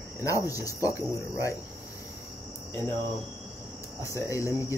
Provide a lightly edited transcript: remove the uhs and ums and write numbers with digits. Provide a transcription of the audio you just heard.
And I was just fucking with her, right? And I said, hey, let me get